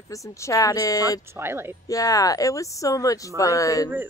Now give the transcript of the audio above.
And chatted. Twilight. Yeah, it was so much fun. My favorite.